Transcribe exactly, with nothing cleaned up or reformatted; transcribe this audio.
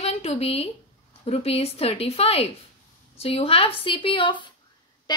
To be rupees thirty-five. So you have C P of